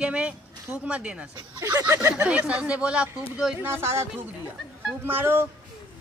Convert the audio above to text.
में थूक मत देना सर। कल एक सर से बोला फूक दो, इतना सारा थूक दिया। फूक मारो।